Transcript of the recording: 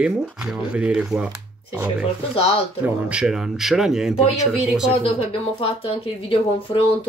Andiamo a vedere qua. Se c'è qualcos'altro. No, non c'era niente. Poi io vi ricordo che abbiamo fatto anche il video confronto.